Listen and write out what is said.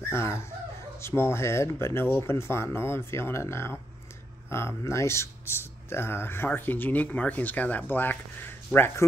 Small head, but no open fontanel. I'm feeling it now. Nice markings, unique markings. Got that black raccoon.